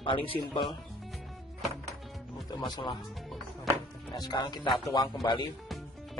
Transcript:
Paling simpel untuk masalah. Nah, sekarang kita tuang kembali.